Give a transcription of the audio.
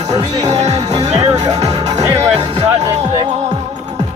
Here we go. Anyways, it's a hot day today.